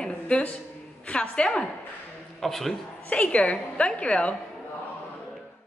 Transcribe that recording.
Dus ga stemmen. Absoluut. Zeker, dankjewel.